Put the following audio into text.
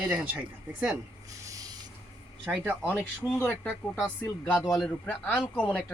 এই দেখেন শাড়িটা, দেখছেন? শাড়িটা অনেক সুন্দর একটা কোটা সিল্ক গাদোয়ালের উপরে আনকমন একটা।